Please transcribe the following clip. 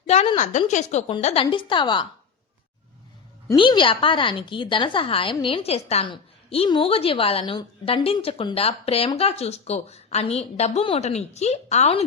దానిని అర్థం చేసుకోకుండా దండిస్తావా? నీ వ్యాపారానికి ధన సహాయం నేను చేస్తాను. ఈ మూగజీవాలను దండించకుండా ప్రేమగా చూసుకో అని డబ్బు మూటను ఇచ్చి ఆవును.